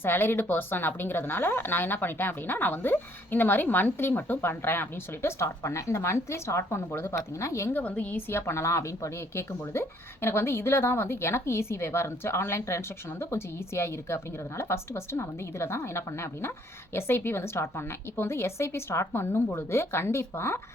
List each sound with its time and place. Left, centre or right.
0.0 s a woman's voice: left
7.7 s a woman's voice: left
8.3 s speech: left